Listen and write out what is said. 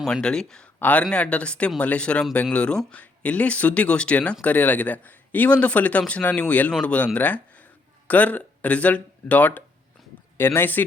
ಮಂಡಳಿ, 6ನೇ ಅಡ್ಡ ರಸ್ತೆ, ಮಲ್ಲೇಶ್ವರಂ, ಬೆಂಗಳೂರು. ಇಲ್ಲಿ ಸುದ್ದಿಗೋಷ್ಠಿಯನ್ನು ಕರೆಯಲಾಗಿದೆ. ಈ ಒಂದು ಫಲಿತಾಂಶನ ನೀವು ಎಲ್ಲಿ ನೋಡ್ಬೋದು ಅಂದರೆ karresult.nic.